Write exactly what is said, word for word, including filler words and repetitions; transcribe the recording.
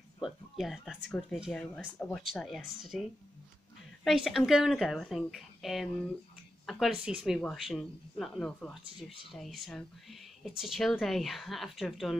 But yeah, that's a good video. I watched that yesterday. Right, I'm going to go, I think. Um, I've got to see some washing, not an awful lot to do today, so it's a chill day after I've done.